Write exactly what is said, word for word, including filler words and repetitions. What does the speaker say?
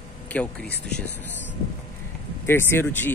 que é o Cristo Jesus. Terceiro dia.